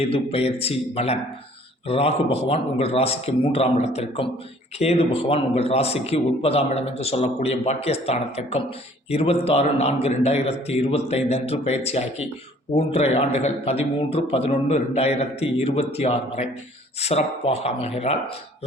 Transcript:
கேது பெயர்ச்சி பலன். ராகு பகவான் உங்கள் ராசிக்கு மூன்றாம் இடத்திற்கும், கேது பகவான் உங்கள் ராசிக்கு ஒன்பதாம் இடம் என்று சொல்லக்கூடிய பாக்கியஸ்தானத்திற்கும் 26/4/2025 அன்று பயிற்சியாகி 1.5 ஆண்டுகள் 13/11/2026 வரை சிறப்பாக அமைகிறார்.